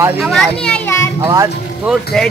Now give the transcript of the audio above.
आवाज नहीं आई यार। आवाज तो।